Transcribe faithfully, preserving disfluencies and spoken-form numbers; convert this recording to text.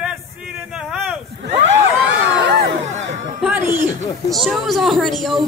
Best seat in the house! Buddy, the show's already over.